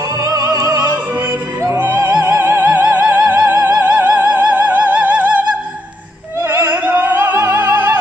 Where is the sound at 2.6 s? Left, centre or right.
Right.